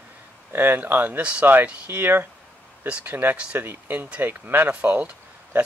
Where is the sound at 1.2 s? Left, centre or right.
Right.